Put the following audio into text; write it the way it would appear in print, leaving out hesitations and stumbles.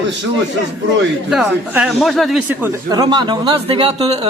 Лишилося зброї. Да. Можна 2 секунди? Романо, у нас 9.